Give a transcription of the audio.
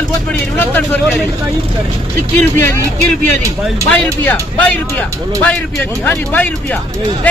बहुत बढ़िया 6900 रुपया जी, 21 रुपया जी, 21 रुपया जी, 22 रुपया, 22 रुपया, 22 रुपया जी, हाँ जी 22 रुपया।